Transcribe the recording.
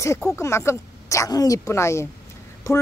제 코끝만큼 짱 이쁜 아이.